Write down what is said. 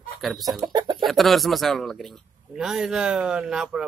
கருப்புசாமி. எத்தனை வருஷமா சேவல் வளர்க்குறீங்க? நான் இதை 40.